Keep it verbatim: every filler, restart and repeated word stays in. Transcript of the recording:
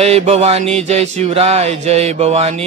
Jai Bhavani Jai Shivray, Jai Bhavani.